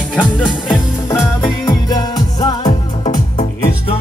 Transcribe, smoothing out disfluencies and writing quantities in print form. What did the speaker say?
Kann das immer wieder sein? Ist doch.